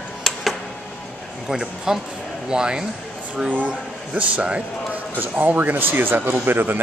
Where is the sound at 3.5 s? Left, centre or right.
Right.